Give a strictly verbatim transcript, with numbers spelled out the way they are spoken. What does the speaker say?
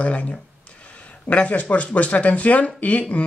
Del año. Gracias por vuestra atención y...